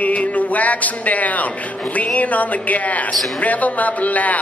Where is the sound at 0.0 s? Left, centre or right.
Left.